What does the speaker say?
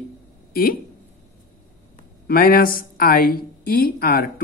E minus IER2।